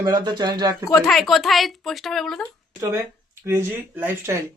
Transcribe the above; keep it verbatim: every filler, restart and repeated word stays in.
Madam তার চ্যানেলটা রাখতে কোথায় কোথায় পোস্ট হবে বলো তো? হবে ক্রেজি লাইফস্টাইল।